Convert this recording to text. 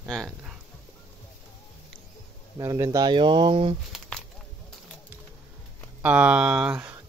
Ayan. Meron din tayong